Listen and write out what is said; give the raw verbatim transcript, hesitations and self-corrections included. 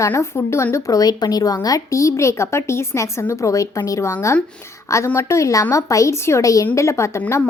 Food வந்து provide பண்ணிடுவாங்க. Tea break அப்போ டீ ஸ்நாக்ஸ் வந்து ப்ரொவைட் பண்ணிடுவாங்க. அது மட்டும் இல்லாமல் பயிற்சியோட எண்டில் பார்த்தோம்னா.